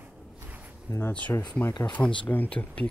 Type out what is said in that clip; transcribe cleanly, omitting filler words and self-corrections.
Not sure if microphone's going to pick.